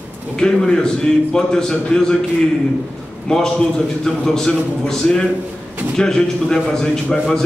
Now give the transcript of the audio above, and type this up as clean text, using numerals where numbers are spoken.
Ok, Muniz? E pode ter certeza que nós todos aqui estamos torcendo por você. O que a gente puder fazer, a gente vai fazer.